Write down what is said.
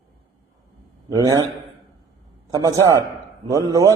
ดูนะฮะ ธรรมชาติล้วนๆ